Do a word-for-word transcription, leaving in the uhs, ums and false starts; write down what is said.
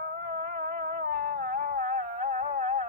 (no speech)